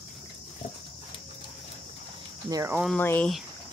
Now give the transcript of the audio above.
They're only